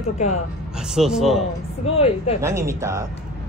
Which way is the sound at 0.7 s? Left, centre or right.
Centre.